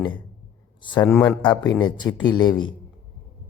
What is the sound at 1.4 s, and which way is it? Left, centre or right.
Speech, centre.